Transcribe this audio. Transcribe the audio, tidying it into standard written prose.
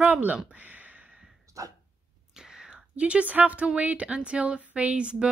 Problem. You just have to wait until Facebook.